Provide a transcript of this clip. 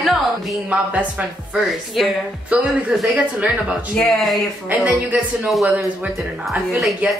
No, being my best friend first. Yeah. Feel me? Because they get to learn about you. Yeah, for real. And then you get to know whether it's worth it or not. I feel like yet.